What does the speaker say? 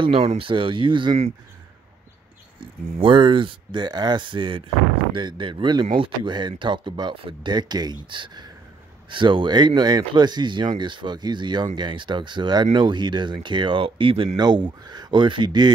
On themselves using words that I said that really most people hadn't talked about for decades. So ain't no, and plus he's young as fuck. He's a young gangstalker, so I know he doesn't care or even know, or if he did.